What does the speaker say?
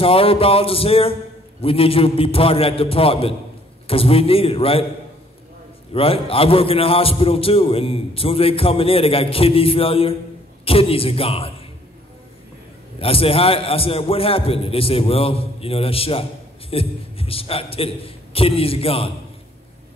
Herbologist here, we need you to be part of that department because we need it, right? Right? I work in a hospital too, and as soon as they come in there, they got kidney failure. Kidneys are gone. I said, hi. I said, what happened? And they said, well, you know, that shot. The shot did it. Kidneys are gone.